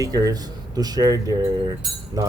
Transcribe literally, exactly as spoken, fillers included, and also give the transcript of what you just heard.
Speakers to share their knowledge.